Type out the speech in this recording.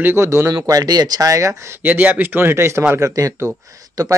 को, दोनों में क्वालिटी अच्छा आएगा यदि आप स्टोन हीटर इस्तेमाल करते हैं तो।